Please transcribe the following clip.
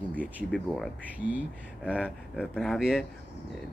Tím větší by bylo lepší. Právě.